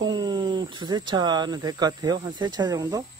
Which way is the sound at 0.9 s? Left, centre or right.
Centre.